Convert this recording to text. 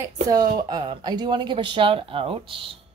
So I do want to give a shout out.